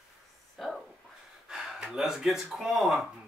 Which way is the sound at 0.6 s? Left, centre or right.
Centre.